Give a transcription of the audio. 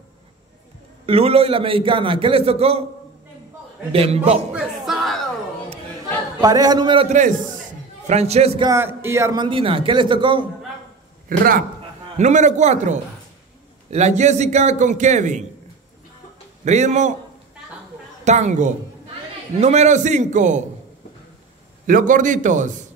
Lulo y la mexicana. ¿Qué les tocó? Dembow. Pareja número 3, Francesca y Armandina. ¿Qué les tocó? Rap. Número 4, la Jessica con Kevin. Ritmo tango. Número 5, los gorditos.